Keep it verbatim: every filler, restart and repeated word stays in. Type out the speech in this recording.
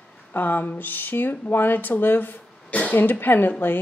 Um, she wanted to live independently.